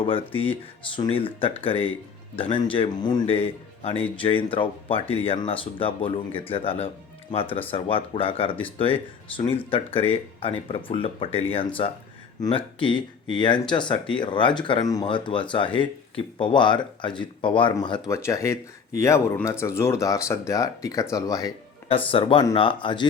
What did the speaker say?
वरती सुनील तटकरे, धनंजय मुंडे आणि जयंतराव पाटील यांनासुद्धा बोलवून घेतल्यात आलं. मात्र सर्वात पुढाकार दिसतोय सुनील तटकरे आणि प्रफुल्ल पटेल यांचा. नक्की यांच्यासाठी राजकारण महत्त्वाचं आहे की पवार, अजित पवार महत्त्वाचे आहेत, यावरूनच जोरदार सध्या टीका चालू आहे. या सर्वांना अजित.